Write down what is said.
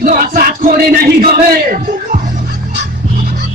साथ खोने नहीं गवे।